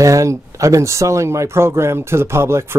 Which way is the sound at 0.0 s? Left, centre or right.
Right.